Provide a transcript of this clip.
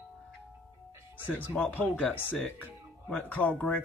Since Mark Poe got sick. I might call Grand.